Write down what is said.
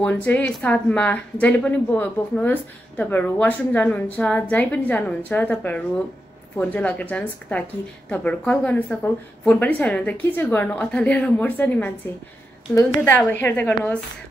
Phone चाहिँ साथमा जहिले पनि बोक्नुहोस्। तपाईँहरू वासरुम जानुहुन्छ, जहीँ पनि जानुहुन्छ, तपाईँहरू फोन चाहिँ लगेर जानुहोस् ताकि तपाईँहरू कल गर्नु सकौँ। फोन पनि छैन भने त के चाहिँ गर्नु, अत्तालिएर मर्छ नि मान्छे। ल हुन्छ त, अब हेर्दै गर्नुहोस्।